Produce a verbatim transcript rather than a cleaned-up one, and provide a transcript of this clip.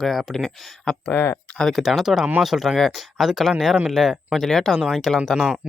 அப்படின்னு. அப்போ அதுக்கு தனத்தோட அம்மா சொல்கிறாங்க, அதுக்கெல்லாம் நேரம் இல்லை, கொஞ்சம் லேட்டாக வந்து வாங்கிக்கலாம் தனம்.